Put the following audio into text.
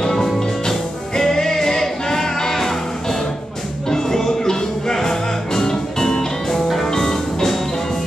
Hey, now, busco otro lugar.